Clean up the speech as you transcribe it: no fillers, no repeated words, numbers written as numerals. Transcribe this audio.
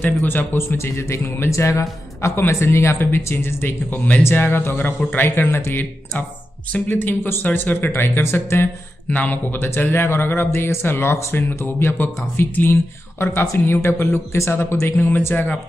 भी कुछ आपको उसमें चेंजेस देखने को मिल जाएगा। आपको मैसेजिंग ऐप पे भी चेंजेस देखने को मिल जाएगा। तो अगर आपको ट्राई करना है तो ये आप सिंपली थीम को सर्च करके ट्राई कर सकते हैं, नाम आपको पता चल जाएगा। और अगर आप देखिए इसका लॉक स्क्रीन में तो वो भी आपको काफ़ी क्लीन और काफ़ी न्यू टाइप का लुक के साथ आपको देखने को मिल जाएगा।